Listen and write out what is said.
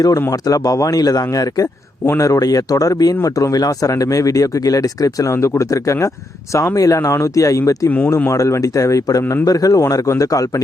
ஈரோடு மாவட்டத்தில் பவானியில் தாங்க இருக்குது. ஓனருடைய தொடர்பு எண் மற்றும் விலாசம் ரெண்டுமே வீடியோக்கு கீழே டிஸ்கிரிப்ஷனில் வந்து கொடுத்துருக்காங்க. சாமியில் 453 மாடல் வண்டி தேவைப்படும் நண்பர்கள் ஓனருக்கு வந்து கால் பண்ணி.